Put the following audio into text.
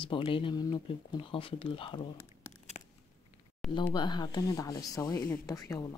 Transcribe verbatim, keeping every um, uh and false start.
نسبة قليلة منه بيكون خافض للحرارة. لو بقى هعتمد على السوائل الدافية.